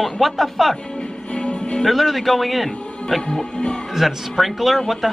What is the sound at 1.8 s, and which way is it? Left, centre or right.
Speech, centre.